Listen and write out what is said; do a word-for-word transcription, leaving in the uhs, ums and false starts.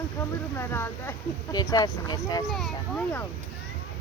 Kalırım herhalde. Geçersin geçersin sen. Ne yavrum?